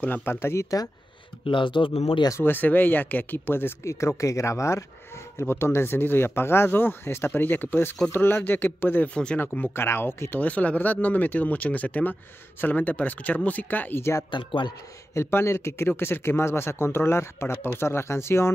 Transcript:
Con la pantallita, las dos memorias USB, ya que aquí puedes, creo que grabar, el botón de encendido y apagado, esta perilla que puedes controlar, ya que puede funcionar como karaoke y todo eso. La verdad no me he metido mucho en ese tema, solamente para escuchar música y ya tal cual. El panel, que creo que es el que más vas a controlar para pausar la canción.